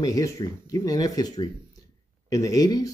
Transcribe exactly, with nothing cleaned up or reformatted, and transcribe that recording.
A history, even N F history. In the eighties,